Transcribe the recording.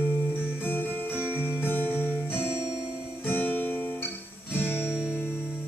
(no speech)